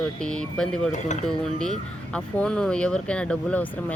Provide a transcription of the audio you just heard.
ఇబ్బంది పడుకుంటూ ఉండి ఆ ఫోను ఎవరికైనా డబ్బులు అవసరమైన.